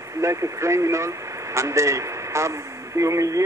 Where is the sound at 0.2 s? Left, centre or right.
Right.